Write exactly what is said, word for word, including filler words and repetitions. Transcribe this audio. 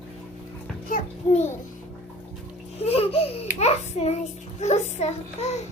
Help me. That's nice close up.